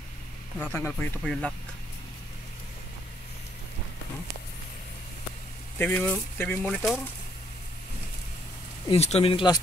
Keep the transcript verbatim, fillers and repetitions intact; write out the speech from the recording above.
Natatanggal po ito po yung lock. Hmm? T V, T V monitor, instrument cluster.